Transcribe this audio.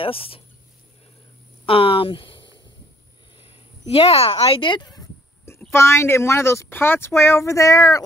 Yeah, I did find in one of those pots way over there,